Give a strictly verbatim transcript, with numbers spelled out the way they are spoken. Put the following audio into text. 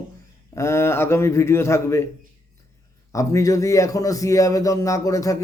আগামী ভিডিও থাকবে। আপনি যদি এখনও সিএ আবেদন না করে থাকেন।